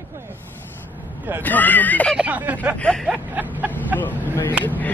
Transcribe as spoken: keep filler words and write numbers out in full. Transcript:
Yeah, jump in them bitches. Look, we made it.